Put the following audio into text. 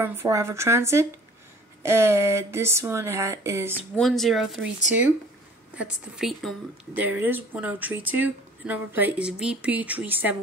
From Forever Transit. This one is 1032. That's the fleet number. There it is, 1032. The number plate is VP37.